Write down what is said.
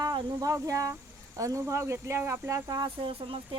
अनुभव घ्या. अनुभव घेतल्यावर आपल्याला का असं समजते.